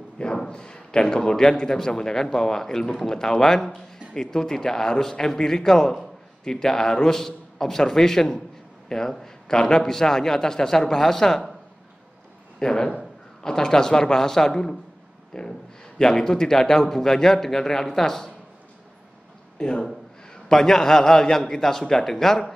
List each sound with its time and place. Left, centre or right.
0.5 s speech: left
12.5 s speech: centre
19.6 s a man's voice: left